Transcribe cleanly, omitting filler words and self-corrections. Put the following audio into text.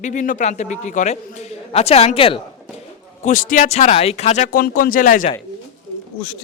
বিভিন্ন প্রান্তে বিক্রি করে। আচ্ছা আঙ্কেল, কুষ্টিয়া ছাড়া এই খাজা কোন কোন জেলায় যায়?